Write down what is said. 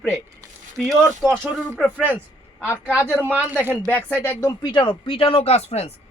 Pure তসরের উপরে friends. আর কাজের মান দেখেন, ব্যাক সাইড একদম পিটানো পিটানো কাজ ফ্রেন্ডস।